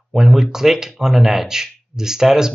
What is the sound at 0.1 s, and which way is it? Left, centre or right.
Speech, centre.